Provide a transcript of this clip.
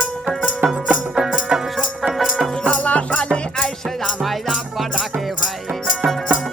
শালা শালি আইসে আমায় আব্বা ডাকে ভাই।